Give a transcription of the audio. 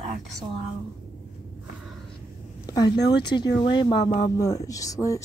Axolotl. I know it's in your way, Mama, but just let it